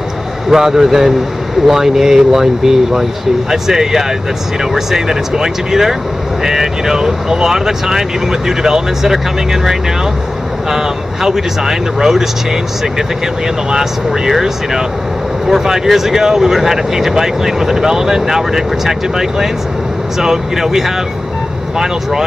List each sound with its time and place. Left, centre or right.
0.5 s speech: centre
13.7 s speech: centre